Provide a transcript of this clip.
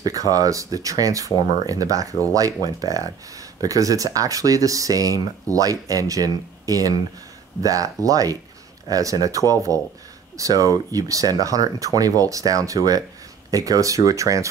Because the transformer in the back of the light went bad, because it's actually the same light engine in that light as in a 12 volt. So you send 120 volts down to it, it goes through a transformer.